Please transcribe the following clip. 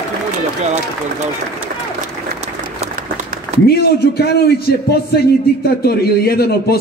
Milo Đukanović je poslednji diktator ili jedan od